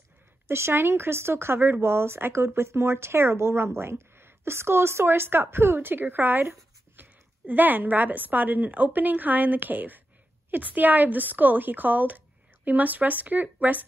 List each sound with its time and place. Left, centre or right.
0.5 s a woman's voice: right